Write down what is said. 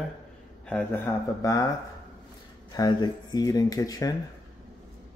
Has a half a bath, has a eat-in kitchen.